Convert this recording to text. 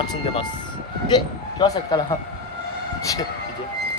積んでます。で、今日朝来たら、見て。